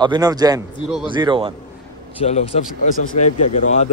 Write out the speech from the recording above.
अभिनव जैन 01। चलो सब्सक्राइब क्या करो।